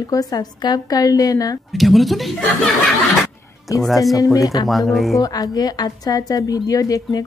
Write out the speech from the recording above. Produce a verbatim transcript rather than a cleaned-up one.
को सब्सक्राइब कर लेना। क्या बोला तूने? इस चैनल में आप लोगों को आगे अच्छा अच्छा वीडियो देखने।